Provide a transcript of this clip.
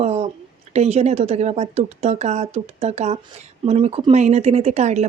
Tension येत होतं की बाबा तुटतं का, तुटतं का, म्हणून मी खूप मेहनतीने ते काढलं.